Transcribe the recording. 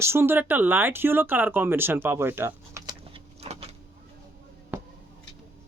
সুন্দর একটা light yellow colour combination পাবো এটা।